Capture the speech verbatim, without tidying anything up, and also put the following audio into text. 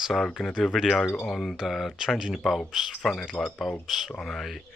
So I'm going to do a video on the changing the bulbs, front headlight bulbs on a